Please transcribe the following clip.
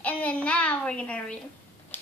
And then now we're gonna.